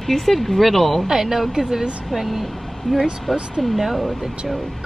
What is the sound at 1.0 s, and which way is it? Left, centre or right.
Speech, centre.